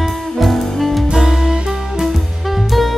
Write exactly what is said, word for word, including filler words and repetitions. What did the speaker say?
(no speech)